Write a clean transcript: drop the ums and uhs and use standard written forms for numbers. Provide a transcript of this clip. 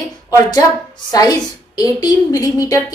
और जब size 18 millimetre.